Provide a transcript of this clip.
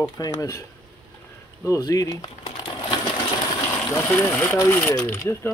Famous little ziti. Dump it in. Look how easy it is. Just